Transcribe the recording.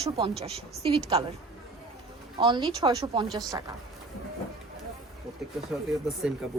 650, সিভিট colour, only 650 টাকা। প্রত্যেকটার সাথে আপনার সেম কাপড়।